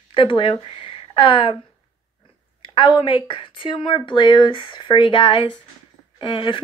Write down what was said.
The blue. I will make two more blues for you guys, and if